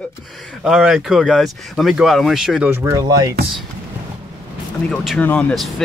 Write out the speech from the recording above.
All right, cool guys. Let me go out. I want to show you those rear lights. Let me go turn on this.